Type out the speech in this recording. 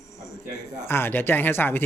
เดี๋ยวแจ้งให้ทราบ เดี๋ยวแจ้งให้ทราบอีกที